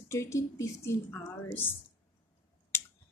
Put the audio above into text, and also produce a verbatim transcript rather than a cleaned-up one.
thirteen fifteen hours.